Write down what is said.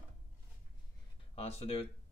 So there are